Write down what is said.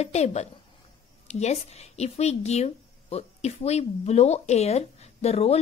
Table. Yes, if we blow air, the rho.